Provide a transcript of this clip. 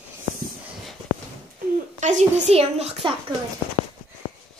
As you can see, I'm not that good.